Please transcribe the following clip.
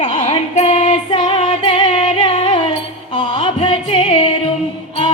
കാൺക സാദര ആഭചേരും.